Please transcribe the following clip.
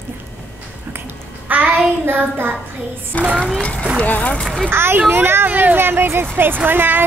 Yeah. Okay. I love that place. Mommy? Yeah. I do not remember this place when I